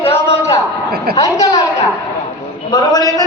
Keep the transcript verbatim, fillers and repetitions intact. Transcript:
देवाभाऊच्या आहेत का लाडका? बरोबर येतं.